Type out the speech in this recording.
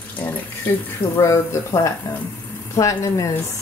And it could corrode the platinum. Platinum is